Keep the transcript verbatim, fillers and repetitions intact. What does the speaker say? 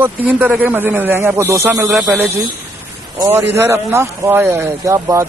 तो तीन तरह के मजे मिल जाएंगे आपको। डोसा मिल रहा है पहले चीज, और इधर अपना और है, क्या बात।